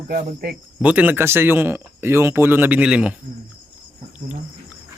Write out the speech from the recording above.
Ka, bagtek. Buti nagkasya yung pulo na binili mo. Sakto lang.